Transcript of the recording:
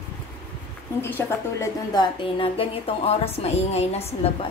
Hindi siya katulad nung dati na ganitong oras maingay na sa labas.